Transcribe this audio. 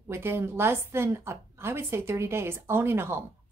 Within less than, I would say 30 days, owning a home.